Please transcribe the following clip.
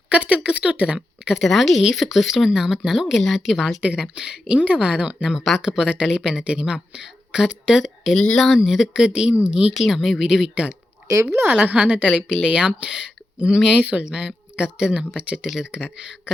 கர்த்தருக்கு ஸ்தோத்திரம். கர்த்தராகிய இயேசு கிறிஸ்துவின் நாமத்தினால உங்க எல்லாத்தையும் வாழ்த்துகிறேன். இந்த வாரம் நம்ம பார்க்க போகிற தலைப்பு என்ன தெரியுமா? கர்த்தர் எல்லா நெருக்கத்தையும் நீக்கி நம்மை விடுவித்தார். எவ்வளோ அழகான தலைப்பு இல்லையா? உண்மையாயே சொல்வேன், கர்த்தர் நம் பட்சத்தில் இருக்கிறார்.